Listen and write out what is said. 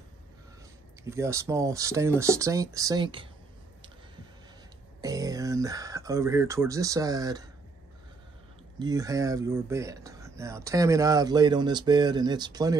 You've got a small stainless sink. And over here towards this side, you have your bed. Now, Tammy and I have laid on this bed, and it's plenty.